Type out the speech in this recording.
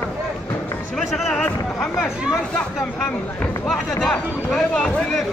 الشمال شغالة يا عزم. محمد الشمال تحت يا محمد، واحدة تحت.